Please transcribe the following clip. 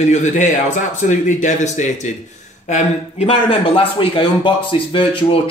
The other day, I was absolutely devastated. You might remember last week I unboxed this Vertuo